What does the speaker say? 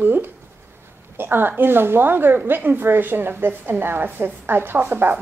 In the longer written version of this analysis, I talk about